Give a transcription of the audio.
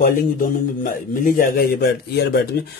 Calling दोनों में मिल ही जाएगा ईयरबड में।